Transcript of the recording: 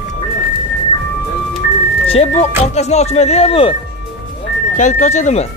Shef, bu orqasini ochmadi-ya bu. Kalitga ochadimi?